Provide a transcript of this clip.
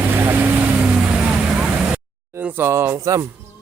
นะครับ หนึ่งสองสาม